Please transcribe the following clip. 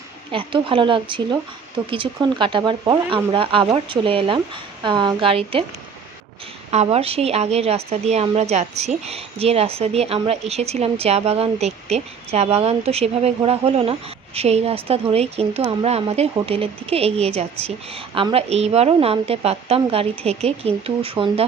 এত ভালো লাগছিল। তো কিছুক্ষণ কাটাবার পর আমরা আবার চলে এলাম গাড়িতে। আবার সেই আগের রাস্তা দিয়ে আমরা যাচ্ছি, যে রাস্তা দিয়ে আমরা এসেছিলাম চা বাগান দেখতে। চা বাগান তো সেভাবে ঘোরা হলো না, সেই রাস্তা ধরেই কিন্তু আমরা আমাদের হোটেলের দিকে এগিয়ে যাচ্ছি। আমরা এইবারও নামতে পারতাম গাড়ি থেকে, কিন্তু সন্ধ্যা।